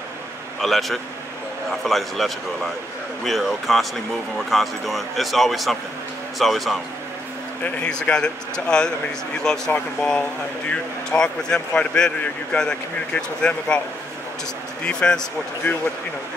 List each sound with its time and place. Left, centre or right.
0.6 s speech: centre
7.6 s speech: centre
14.9 s speech: centre
15.7 s speech: left